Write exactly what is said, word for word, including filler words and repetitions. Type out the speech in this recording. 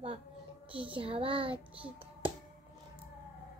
Di Jawa.